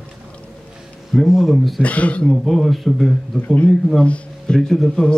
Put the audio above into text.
Ми молимося і просимо Бога, щоб допоміг нам прийти до того.